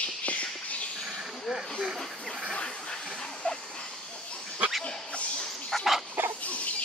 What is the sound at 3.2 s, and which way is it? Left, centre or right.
Dog, left.